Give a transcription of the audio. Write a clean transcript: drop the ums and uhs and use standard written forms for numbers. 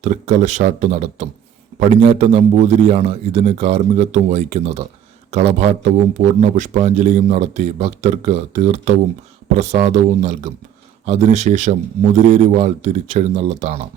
തൃക്കലശാട്ട് നടത്തും. പടിഞ്ഞാറ്റ നമ്പൂതിരിയാണ് ഇതിന് കാർമ്മികത്വം വഹിക്കുന്നത്. കളഭാട്ടവും പൂർണ്ണ പുഷ്പാഞ്ജലിയും നടത്തി ഭക്തർക്ക് തീർത്ഥവും പ്രസാദവും നൽകും. അതിനുശേഷം മുതിരേരി വാൾ തിരിച്ചെഴുന്നള്ളത്താണ്.